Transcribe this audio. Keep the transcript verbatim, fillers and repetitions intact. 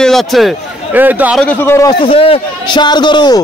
নিয়ে যাচ্ছে। এই তো আরো কিছু গরু আসতেছে, ষাঁড় গরু।